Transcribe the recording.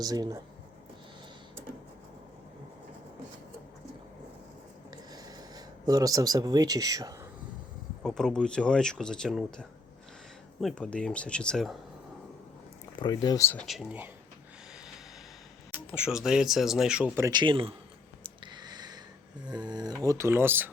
Резини. Зараз це все вичищу. Попробую цю гаєчку затягнути. Ну і подивимося, чи це пройде все, чи ні. Ну що, здається, знайшов причину. От у нас.